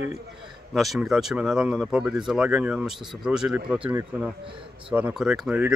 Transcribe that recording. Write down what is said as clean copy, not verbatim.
Našim igračima naravno na pobedi, zalaganju i onome što su pružili, protivniku na stvarno korektnoj igri.